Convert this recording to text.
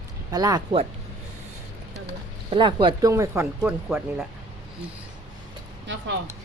ปลาร้าขวด ปลาร้าขวดจ้งไว้ขอนก้นขวดนี่แหละ แล้วพอ